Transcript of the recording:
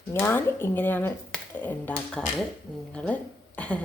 ഞാൻ ഇങ്ങനെയാണ് ഉണ്ടാക്കാറ്. നിങ്ങൾ.